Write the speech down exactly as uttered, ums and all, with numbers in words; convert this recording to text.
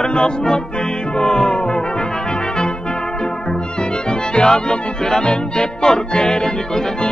Los motivos. Te hablo sinceramente porque eres mi consentida.